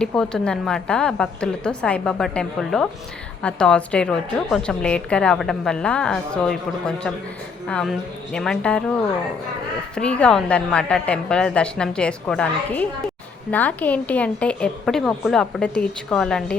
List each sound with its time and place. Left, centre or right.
0.0 s a woman's voice: centre
9.9 s a woman's voice: centre